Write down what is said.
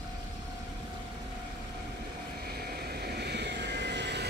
(no speech)